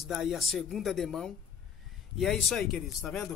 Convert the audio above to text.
Daí a segunda demão. E é isso aí, queridos, tá vendo?